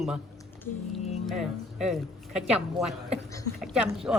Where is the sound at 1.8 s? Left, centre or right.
Centre.